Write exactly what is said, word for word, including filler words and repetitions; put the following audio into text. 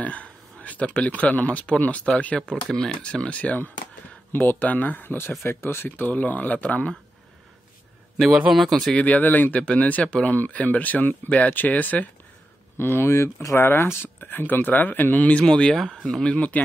Esta película nomás por nostalgia, porque me, se me hacía botana los efectos y toda la trama. De igual forma conseguí Día de la Independencia, pero en, en versión V H S. Muy raras encontrar en un mismo día, en un mismo tianguis.